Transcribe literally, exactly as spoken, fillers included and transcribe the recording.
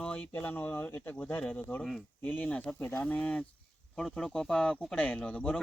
એ પેલાનો એટક વધારે હતો થોડો, હમ. લીલીના સફેદ, આને થોડો થોડો કોપા કુકડાયેલો હતો, બરોબર.